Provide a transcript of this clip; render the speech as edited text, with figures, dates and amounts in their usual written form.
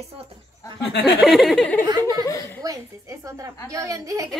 Es otra. Ana y Güences es otra. Yo bien dije que